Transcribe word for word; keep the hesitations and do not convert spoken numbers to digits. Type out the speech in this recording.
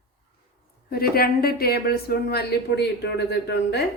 ഒരു രണ്ട് table spoon മല്ലിപ്പൊടി ഇട്ട് കൊടുത്തിട്ടുണ്ട്.